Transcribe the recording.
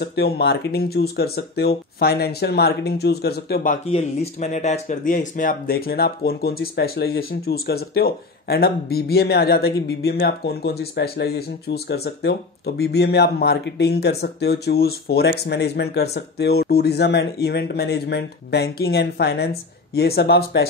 सकते हो, marketing choose कर सकते हो, financial marketing choose कर सकते हो। बाकी ये लिस्ट मैंने अटैच कर दिया है, इसमें आप देख लेना आप कौन कौन सी स्पेशलाइजेशन चूज कर सकते हो। एंड अब बीबीए में आ जाता है कि बीबीए में आप कौन कौन सी स्पेशलाइजेशन चूज कर सकते हो। तो बीबीए में आप मार्केटिंग कर सकते हो choose, forex management कर सकते हो, tourism and event management, banking and finance, ये सब आप